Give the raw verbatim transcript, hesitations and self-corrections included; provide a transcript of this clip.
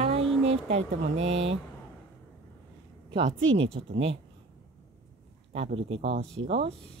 かわいいね、二人ともね。今日暑いね、ちょっとね。ダブルでゴシゴシ。